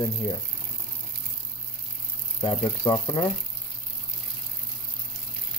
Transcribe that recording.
In here. Fabric softener.